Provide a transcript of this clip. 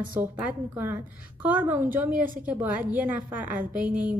صحبت می‌کنن. کار به اونجا می‌رسه که باید یه نفر از بین این.